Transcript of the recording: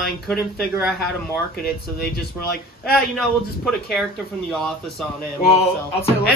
Couldn't figure out how to market it, so they just were like, you know, we'll just put a character from The Office on it. Well, I'll tell you.